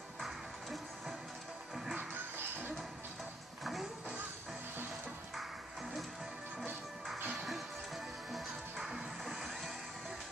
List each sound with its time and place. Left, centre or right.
0.2 s music: centre
2.0 s music: right
7.2 s music: centre